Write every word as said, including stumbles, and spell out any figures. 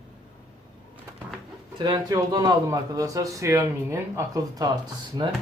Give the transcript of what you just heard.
Trendyol'dan aldım arkadaşlar Xiaomi'nin akıllı tartısını.